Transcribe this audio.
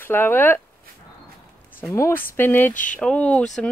Flower, some more spinach, oh, some